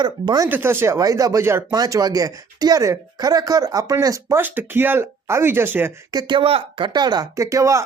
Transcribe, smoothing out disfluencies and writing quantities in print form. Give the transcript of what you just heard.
બંધ થશે વાયદા બજાર 5 વાગે, ત્યારે ખરેખર આપણને સ્પષ્ટ ખ્યાલ આવી જશે કે કેવા ઘટાડા કે કેવા.